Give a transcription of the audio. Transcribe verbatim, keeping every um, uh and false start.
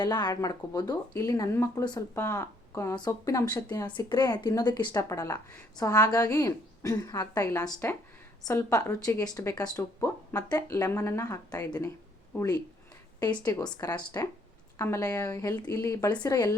ಎಲ್ಲ ಆ್ಯಡ್ ಮಾಡ್ಕೋಬೋದು. ಇಲ್ಲಿ ನನ್ನ ಮಕ್ಕಳು ಸ್ವಲ್ಪ ಸೊಪ್ಪಿನ ಅಂಶ ಸಿಕ್ಕರೆ ತಿನ್ನೋದಕ್ಕೆ ಇಷ್ಟಪಡಲ್ಲ. ಸೊ ಹಾಗಾಗಿ ಹಾಕ್ತಾಯಿಲ್ಲ ಅಷ್ಟೇ. ಸ್ವಲ್ಪ ರುಚಿಗೆ ಎಷ್ಟು ಬೇಕಷ್ಟು ಉಪ್ಪು ಮತ್ತು ಲೆಮನನ್ನು ಹಾಕ್ತಾಯಿದ್ದೀನಿ, ಹುಳಿ ಟೇಸ್ಟಿಗೋಸ್ಕರ ಅಷ್ಟೇ. ಆಮೇಲೆ ಹೆಲ್ತ್ ಇಲ್ಲಿ ಬಳಸಿರೋ ಎಲ್ಲ.